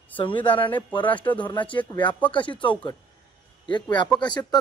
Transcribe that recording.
संविधानाने परराष्ट्र धोरणाची एक व्यापक अशी चौकट, एक व्यापक असे.